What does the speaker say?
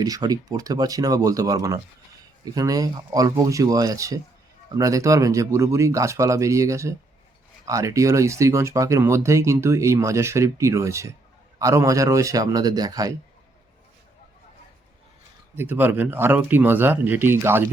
এটি সঠিক পড়তে পারছি না বা বলতে পারবো না। এখানে অল্প কিছু বোঝা যাচ্ছে। আপনারা দেখতে পারবেন যে পুরোপুরি গাছপালা বেরিয়ে গেছে। আর এটি হলো স্ত্রীগঞ্জ পার্কের মধ্যেই কিন্তু এই মাজার শরীফটি রয়েছে। আরও মাজার রয়েছে, আপনাদের দেখাই। দেখতে পারবেন আরও একটি মাজার যেটি গাছ।